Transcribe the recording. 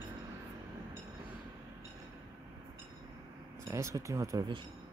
Let's continue outra vez.